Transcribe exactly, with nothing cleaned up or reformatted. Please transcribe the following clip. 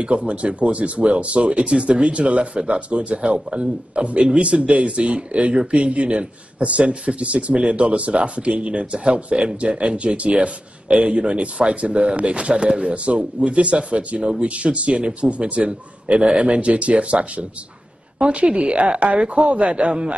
Government to impose its will. So it is the regional effort that's going to help. And in recent days, the uh, European Union has sent fifty-six million dollars to the African Union to help the M J, M J T F, uh, you know, in its fight in the Lake Chad area. So with this effort, you know, we should see an improvement in, in uh, M N J T F's actions. Well, Chidi, I, I recall that um,